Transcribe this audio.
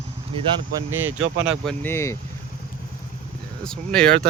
ನಿಧಾನಕ್ಕೆ ಬನ್ನಿ, ಜೋಪಾನಾಗಿ ಬನ್ನಿ, ಸುಮ್ಮನೆ ಹೇಳ್ತಾ.